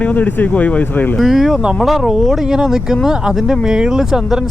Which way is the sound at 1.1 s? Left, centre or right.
Centre.